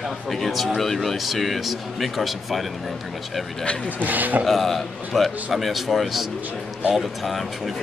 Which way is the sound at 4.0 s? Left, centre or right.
Right.